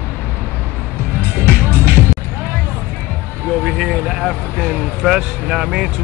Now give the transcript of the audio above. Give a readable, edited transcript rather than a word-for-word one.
We over here in the African Fest, you know what I mean?